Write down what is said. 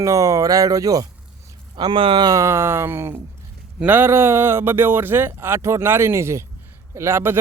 નો રાયડો જુઓ, આમાં નર 2 ઓર છે, 8 ઓર નારીની છે. એટલે આ બધો.